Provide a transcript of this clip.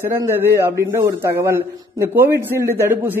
சிறந்தது அப்படின்ற ஒரு தகவல். இந்த கோவிஷீல்டு தடுப்பூசி.